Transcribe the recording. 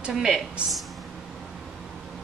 To mix.